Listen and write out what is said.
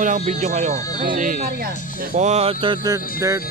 Walang video kayo. Kasi 4, 3, 3,